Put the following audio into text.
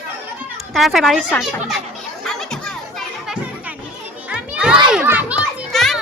তারা favourite sir তাইন।